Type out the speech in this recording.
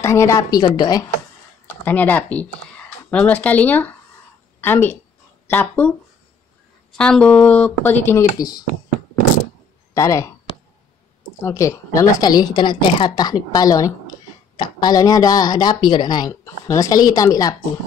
Atah ni ado api ko dok eh. Atah ni ado api. Mulo-mulo sekalinyo, ambik lapu, sambung positif negatif. Tak ado. Okey, mulo-mulo sekali kito nok test atah ni kepalo ni. Kat kepalo ni ado api ko dok naik. Mulo-mulo sekali kito ambik lapu.